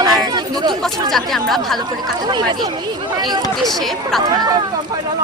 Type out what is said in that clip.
আর নতুন বছর যাতে আমরা ভালো করে কাটাতে পারি, এই উদ্দেশ্যে প্রার্থনা করি।